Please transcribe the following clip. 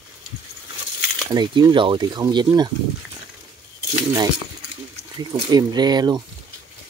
Ở đây chiến rồi thì không dính nè. Chuyến này thì cũng im re luôn.